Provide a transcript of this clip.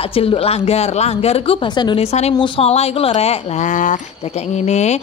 Takjil nduk langgar. Langgar iku bahasa Indonesiane musola iku lho, rek. Lah, kayak ngene.